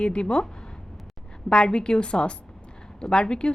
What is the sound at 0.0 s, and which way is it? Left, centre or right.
Speech, left.